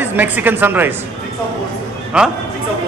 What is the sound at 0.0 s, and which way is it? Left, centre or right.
Speech, centre.